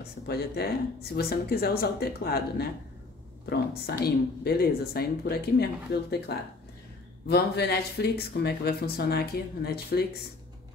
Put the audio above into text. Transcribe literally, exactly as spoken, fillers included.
Você pode até, se você não quiser usar o teclado, né? Pronto, saímos. Beleza, saímos por aqui mesmo, pelo teclado. Vamos ver Netflix, como é que vai funcionar aqui no Netflix.